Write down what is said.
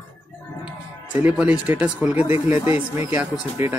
चलिए पहले स्टेटस खोल के देख लेते हैं इसमें क्या कुछ अपडेट।